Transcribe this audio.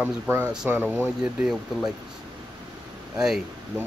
Thomas Bryant signed a one-year deal with the Lakers. Hey,